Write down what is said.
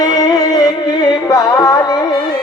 কি পালি।